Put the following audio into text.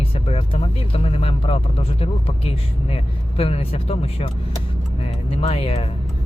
Би автомобіль, то ми не маємо права продовжити рух, поки ж не впевненимося в тому, що немає.